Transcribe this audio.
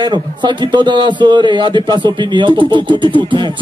Só que toda na sua orelhada e pra sua opinião, tô pouco me fudendo.